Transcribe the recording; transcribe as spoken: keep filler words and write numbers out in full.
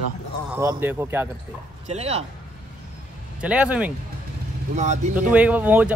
तो अब देखो क्या करते हैं। चलेगा? चलेगा स्विमिंग? तुम्हें आती तो तू एक वो।